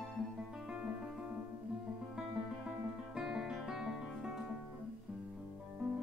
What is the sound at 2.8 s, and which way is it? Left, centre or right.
Music, centre.